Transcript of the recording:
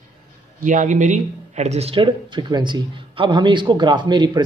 ये आ गई मेरी एडजस्टेड फ्रीक्वेंसी। अब हमें इसको ग्राफ में रिप्रेजेंट।